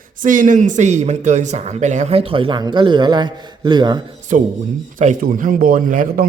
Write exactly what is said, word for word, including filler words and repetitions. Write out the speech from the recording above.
สี่ หนึ่ง สี่ มันเกิน สาม ไปแล้วให้ถอยหลังก็เหลืออะไร เหลือ ศูนย์ ใส่ ศูนย์ ข้างบนแล้วก็ต้อง